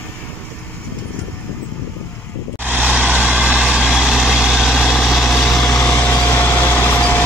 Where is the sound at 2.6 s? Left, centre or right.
Right.